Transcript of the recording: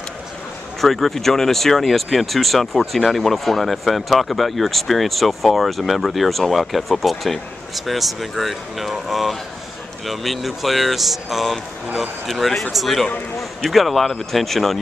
Trey Griffey joining us here on ESPN Tucson, 1490, 104.9 FM. Talk about your experience so far as a member of the Arizona Wildcat football team. Experience has been great. Meeting new players, getting ready for Toledo. You've got a lot of attention on